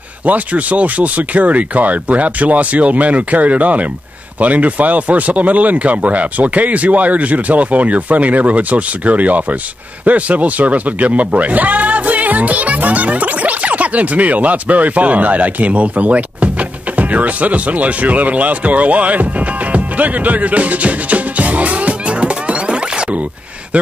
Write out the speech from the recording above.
Lost your Social Security card. Perhaps you lost the old man who carried it on him. Planning to file for supplemental income, perhaps. Well, KZY urges you to telephone your friendly neighborhood Social Security office. They're civil servants, but give them a break. Captain Tennille, Knott's Berry Farm. The other night I came home from work. You're a citizen unless you live in Alaska or Hawaii. Digger, digger, digger, digger. There.